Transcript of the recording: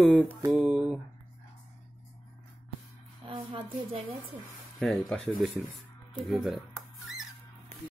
হাত ধোয়ার জায়গা আছে? হ্যাঁ, এই পাশের বেসিন আছে, ধুয়ে ফেলেন।